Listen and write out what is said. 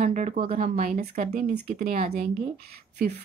100 को अगर हम माइनस कर दें मीन्स कितने आ जाएंगे, 50।